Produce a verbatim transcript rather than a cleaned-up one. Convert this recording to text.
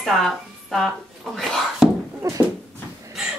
Stop. Stop. Oh my god.